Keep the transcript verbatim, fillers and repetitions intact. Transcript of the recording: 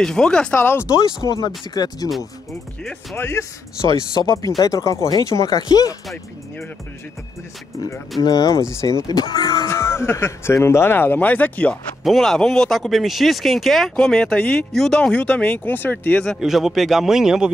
Vou gastar lá os dois contos na bicicleta de novo. O quê? Só isso? Só isso, só pra pintar e trocar uma corrente, um macaquinho? Rapaz, pneu já pelo jeito tá tudo reciclado. Não, mas isso aí não tem... Isso aí não dá nada. Mas aqui, ó. Vamos lá, vamos voltar com o B M X. Quem quer, comenta aí. E o downhill também, com certeza. Eu já vou pegar amanhã, vou